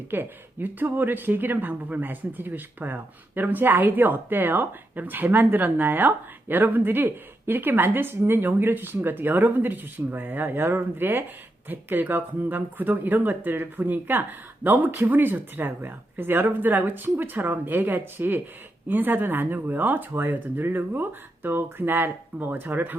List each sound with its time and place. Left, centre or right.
0.1 s speech: right